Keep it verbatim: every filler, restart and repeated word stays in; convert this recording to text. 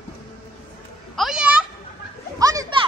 Oh yeah! On his back!